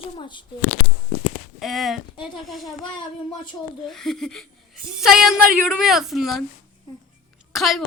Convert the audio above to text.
Maçtı. Evet arkadaşlar, bayağı bir maç oldu. Sayanlar yoruma yazsın lan. Kalp.